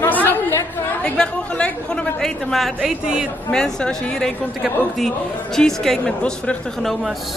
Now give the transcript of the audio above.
Zo lekker. Ik ben gewoon gelijk begonnen met eten, maar het eten hier, mensen, als je hierheen komt, ik heb ook die cheesecake met bosvruchten genomen.